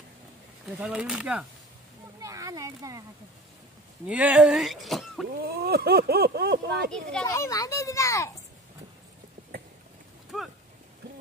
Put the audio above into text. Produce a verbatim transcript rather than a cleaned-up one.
Sir வழி விடிக்கா. நான் எடுத்தேன். ஏய். வாந்தி எடுத்துட்டாங்க. வாந்தி எடுத்துட்டாங்க.